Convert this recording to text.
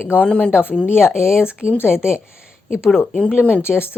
Government of India A A schemes అయితే ఇప్పుడు implement చేస్తూ.